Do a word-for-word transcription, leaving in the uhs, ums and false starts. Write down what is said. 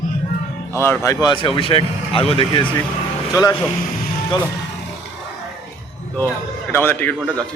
আমার ভাইপো আছে অভিষেক, আগেও দেখিয়েছি। চলে আসো, চলো। তো এটা আমাদের টিকিট কাউন্টার, যাচ্ছি।